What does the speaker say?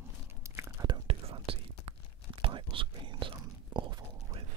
I don't do fancy title screens, I'm awful with.